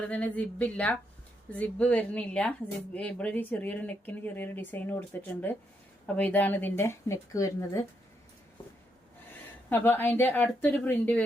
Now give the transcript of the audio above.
തന്നെ സിബില്ല, സിബ് വരുന്നില്ല. സിബ് ഇവിടെ ഒരു ചെറിയൊരു നെക്കിന് ചെറിയൊരു ഡിസൈൻ കൊടുത്തിട്ടുണ്ട്. അപ്പോൾ ഇതാണ് ഇതിന്റെ നെക്ക് വരുന്നത്. അപ്പോൾ അതിന്റെ അടുത്തൊരു പ്രിന്റ്.